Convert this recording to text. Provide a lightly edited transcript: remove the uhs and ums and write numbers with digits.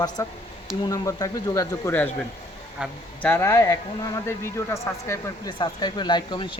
WhatsApp imo number থাকবে, যোগাযোগ করে আসবেন। আর যারা এখনও আমাদের ভিডিওটা সাবস্ক্রাইব করে, প্লিজ সাবস্ক্রাইব করে লাইক কমেন্ট।